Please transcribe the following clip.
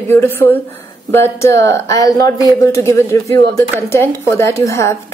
Beautiful, but I'll not be able to give a review of the content. For that you have